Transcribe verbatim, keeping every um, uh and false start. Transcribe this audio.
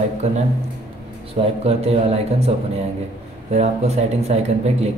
Swipe करना है। Swipe करते ही वाला आइकन ओपन हो जाएंगे। फिर आपको सेटिंग्स आइकन पे क्लिक।